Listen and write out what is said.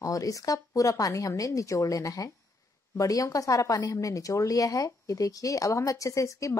और इसका पूरा पानी हमने निचोड़ लेना है। बड़ियों का सारा पानी हमने निचोड़ लिया है। ये देखिए, अब हम अच्छे से इसकी।